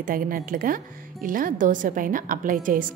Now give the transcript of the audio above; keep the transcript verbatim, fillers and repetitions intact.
తగినట్లుగా ఇలా దోశ పైన అప్లై చేసుకో.